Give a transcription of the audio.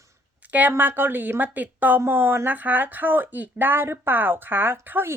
แกมาเกาหลีมาติดตมนะคะ เข้าอีกได้หรือเปล่าคะเข้าอีก